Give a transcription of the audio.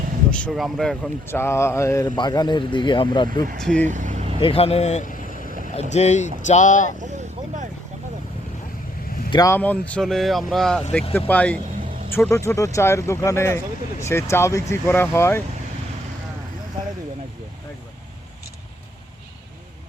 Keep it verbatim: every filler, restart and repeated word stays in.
দর্শক, আমরা এখন চায়ের বাগানের দিকে আমরা ঢুকছি। এখানে যেই চা গ্রাম অঞ্চলে আমরা দেখতে পাই, ছোট ছোট চায়ের দোকানে সে চা বিক্রি করা হয়।